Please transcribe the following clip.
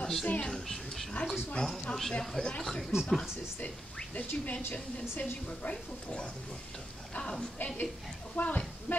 Sam, I just wanted to talk about the laughter responses that you mentioned and said you were grateful for. And while it may